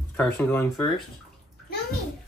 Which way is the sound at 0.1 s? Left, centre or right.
Centre.